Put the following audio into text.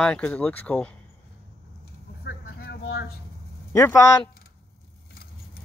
Because it looks cool. I'll frick my handlebars. You're fine.